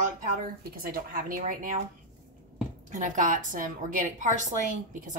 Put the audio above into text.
Garlic powder because I don't have any right now. And I've got some organic parsley because